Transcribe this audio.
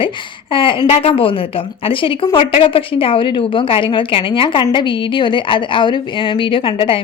ഉണ്ടാക്കാൻ പോകുന്നത് കേട്ടോ. അത് ശരിക്കും ഒട്ടകപ്പക്ഷീന്റെ ആ ഒരു രൂപവും കാര്യങ്ങളൊക്കെയാണ്. ഞാൻ കണ്ട വീഡിയോയിൽ അത് ആ ഒരു വീഡിയോ കണ്ട ടൈമിൽ.